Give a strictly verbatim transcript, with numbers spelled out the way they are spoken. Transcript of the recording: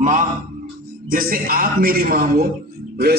माँ, जैसे आप मेरी माँ हो। वैसे।